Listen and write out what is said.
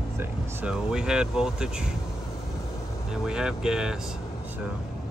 Thing. So we had voltage and we have gas, so.